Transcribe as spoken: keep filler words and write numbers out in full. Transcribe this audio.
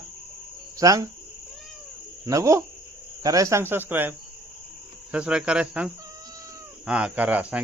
सांग. नको करायला सांग. सबस्क्राईब सबस्क्राईब करायला सांग. हां, करा सांग.